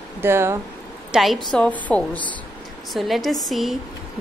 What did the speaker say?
The types of force. So let us see.